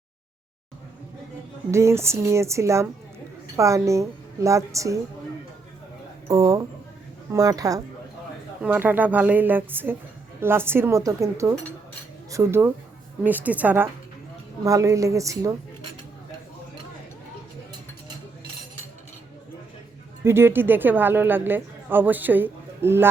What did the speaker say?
Drinks নিয়েছিলাম, পানি, লাচ্ছি ও মাঠা। মাঠাটা ভালোই লাগছে, লাচ্ছির মতো, কিন্তু শুধু মিষ্টি ছাড়া ভালোই লেগেছিল। ভিডিওটি দেখে ভালো লাগলে অবশ্যই।